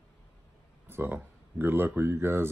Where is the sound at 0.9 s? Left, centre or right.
Right.